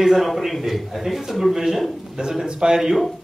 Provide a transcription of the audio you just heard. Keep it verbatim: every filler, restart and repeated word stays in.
Is an opening day. I think it's a good vision. Does it inspire you?